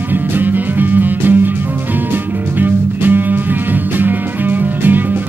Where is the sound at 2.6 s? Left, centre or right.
Right.